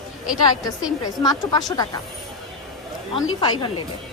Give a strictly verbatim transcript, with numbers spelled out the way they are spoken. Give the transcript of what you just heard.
এটা একটা same price, মাত্র পাঁচশো টাকা, অনলি ফাইভ হান্ড্রেডে।